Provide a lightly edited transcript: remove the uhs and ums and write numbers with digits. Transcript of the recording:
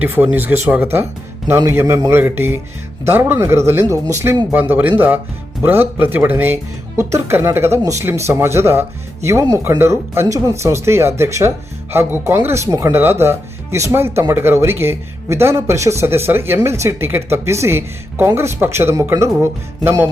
24 ನ್ಯೂಸ್ಗೆ ಸ್ವಾಗತ. ನಾನು ಎಂ.ಎಂ. ಮಂಗಳಗಟ್ಟಿ. ಧಾರವಾಡ ನಗರದಲ್ಲಿಂದು ಮುಸ್ಲಿಂ ಬಾಂಧವರಿಂದ ಬೃಹತ್ ಪ್ರತಿಭಟನೆ. ಉತ್ತರ ಕರ್ನಾಟಕದ ಮುಸ್ಲಿಂ ಸಮಾಜದ ಯುವ ಮುಖಂಡರು, ಅಂಜುಮನ್ ಸಂಸ್ಥೆಯ ಅಧ್ಯಕ್ಷ ಹಾಗೂ ಕಾಂಗ್ರೆಸ್ ಮುಖಂಡರಾದ ಇಸ್ಮಾಯಿಲ್ ತಮಟಗಾರ್ ಅವರಿಗೆ ವಿಧಾನ ಪರಿಷತ್ ಸದಸ್ಯರ ಎಂಎಲ್ಸಿ ಟಿಕೆಟ್ ತಪ್ಪಿಸಿ ಕಾಂಗ್ರೆಸ್ ಪಕ್ಷದ ಮುಖಂಡರು ನಮ್ಮ.